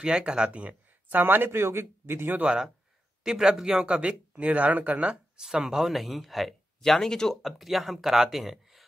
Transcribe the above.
क्रियाएं कहलाती हैं। सामान्य प्रायोगिक विधियों द्वारा तीव्र अभिक्रियाओं का वेग निर्धारण करना संभव नहीं है। यानी कि जो अभिक्रिया हम कराते हैं।